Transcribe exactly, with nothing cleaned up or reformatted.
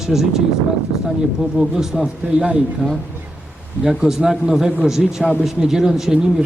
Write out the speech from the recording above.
Życie i zmartwychwstanie, pobłogosław te jajka jako znak nowego życia, abyśmy dzieląc się nimi.